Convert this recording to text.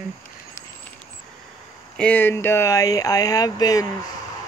And I have been.